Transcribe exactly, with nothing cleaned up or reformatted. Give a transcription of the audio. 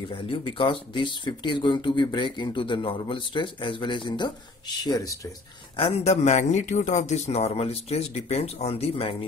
Value, because this fifty is going to be break into the normal stress as well as in the shear stress, and the magnitude of this normal stress depends on the magnitude.